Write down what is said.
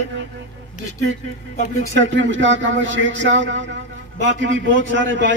District public secretary Mushtaq Ahmad Sheikh साहब, बाकी भी बहुत सारे भाई।